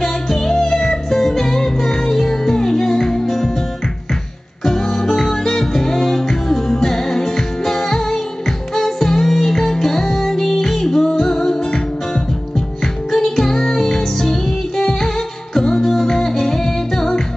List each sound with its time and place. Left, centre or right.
0.0 s music: centre
4.6 s music: centre